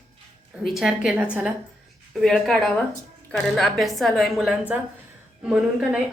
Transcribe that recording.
विचार केला, चला वेळ काढावा, कारण अभ्यास चालू आहे मुलांचा, म्हणून का नाही.